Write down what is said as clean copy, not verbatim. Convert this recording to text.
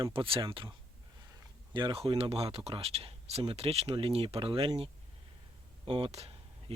По центру. Я рахую, набагато краще. Симетрично, лінії паралельні. От.